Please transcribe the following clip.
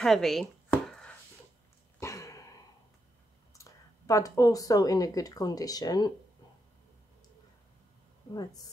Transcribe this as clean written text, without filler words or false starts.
Heavy, but also in a good condition. Let's